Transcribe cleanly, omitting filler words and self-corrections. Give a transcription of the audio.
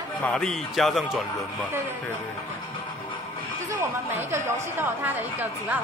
马力加上转轮嘛。对对对对。就是我们每一个游戏都有它的一个主要。